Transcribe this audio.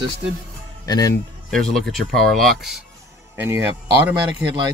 Assisted, and then there's a look at your power locks, and you have automatic headlights.